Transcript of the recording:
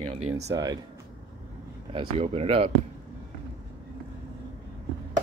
On the inside as you open it up.